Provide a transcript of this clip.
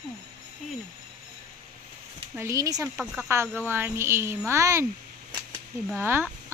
Oh, ayun oh. Malinis ang pagkakagawa ni Eman. Diba?